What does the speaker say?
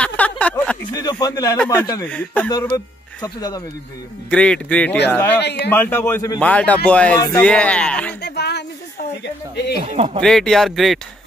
और इसने जो फन दिलाया ना माल्टा ने, ये 15 रुपए सबसे ज्यादा अमेजिंग थे ये। ग्रेट ग्रेट यार। माल्टा बॉय से मिलते। माल्टा बॉयज, ये ग्रेट यार, ग्रेट।